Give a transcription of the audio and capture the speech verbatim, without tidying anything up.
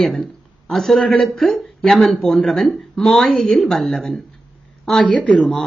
அசுரர்களுக்கு யமன் போன்றவன், மாயையில் வல்லவன் ஆகிய திருமால்.